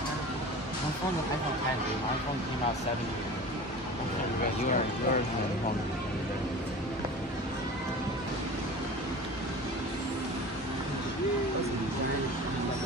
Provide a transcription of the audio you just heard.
My phone's an iPhone 10, dude. My iPhone came out 7 years ago. You are home.